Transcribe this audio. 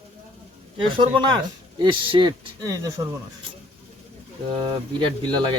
এই সর্বনাশ। এ শেট। এই যে সর্বনাশ। তো বিরাট বিল্লা লাগাই।